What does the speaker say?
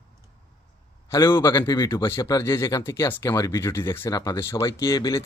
Hello বাগানপ্রেমী ইউটিউবাসী, আপনারা যে যেখান থেকে আজকে আমার ভিডিওটি দেখছেন আপনাদের সবাইকে বিলেত।